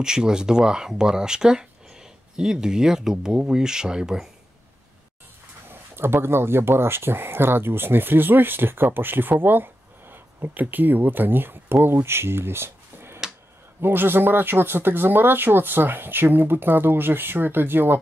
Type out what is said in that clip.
Получилось два барашка и две дубовые шайбы. Обогнал я барашки радиусной фрезой, слегка пошлифовал. Вот такие вот они получились. Ну, уже заморачиваться так заморачиваться. Чем-нибудь надо уже все это дело.